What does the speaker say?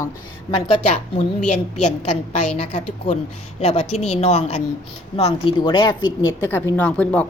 มันก็จะหมุนเวียนเปลี่ยนกันไปนะคะ ทุกคน แล้วบัดที่นี่น้องที่ดูแลฟิตเนสเด้อค่ะพี่น้องเพิ่นบอก